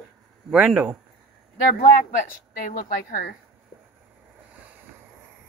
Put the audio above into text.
Brindle. They're black, but they look like her.